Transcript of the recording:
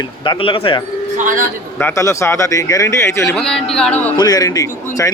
दाताला कसं आहे? दाताला सहा दात आहे. गॅरंटी घ्यायची वाली मग? गॅरंटी गाडा. फुल गॅरंटी.